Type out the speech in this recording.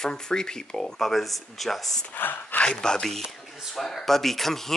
From Free People. Bubba's just, hi Bubby. Look at his sweater. Bubby, come here.